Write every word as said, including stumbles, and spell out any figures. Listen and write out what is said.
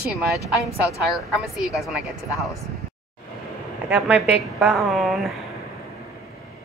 Too much. I am so tired. I'm gonna see you guys when I get to the house. I got my big bone.